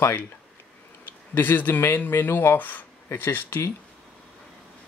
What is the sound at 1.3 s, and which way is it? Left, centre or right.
Speech, left.